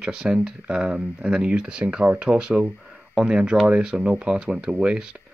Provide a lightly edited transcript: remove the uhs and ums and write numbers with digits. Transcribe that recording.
I sent, and then he used the Sin Cara torso on the Andrade, so no parts went to waste.